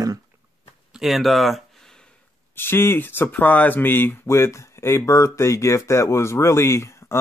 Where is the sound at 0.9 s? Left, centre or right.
Centre.